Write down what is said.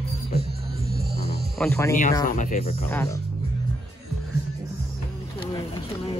But I don't know. 120. Neon's not my favorite color though.